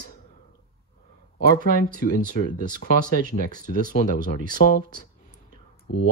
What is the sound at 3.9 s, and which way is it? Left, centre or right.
Speech, left.